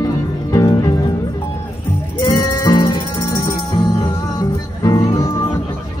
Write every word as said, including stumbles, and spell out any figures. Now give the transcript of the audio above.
Yeah.